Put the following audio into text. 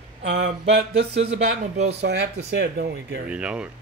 But this is a Batmobile, so I have to say it, don't we, Gary? You know it.